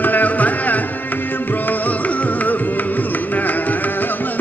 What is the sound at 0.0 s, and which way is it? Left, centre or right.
Music, left.